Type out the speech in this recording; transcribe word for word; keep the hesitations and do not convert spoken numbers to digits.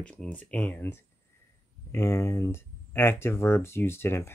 Which means and, and active verbs used in a